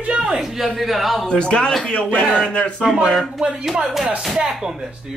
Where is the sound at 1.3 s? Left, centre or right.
Left.